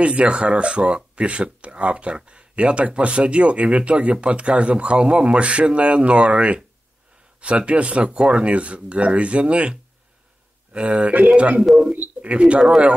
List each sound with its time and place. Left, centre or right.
0.0 s speech: right
11.6 s speech: centre
12.2 s speech: right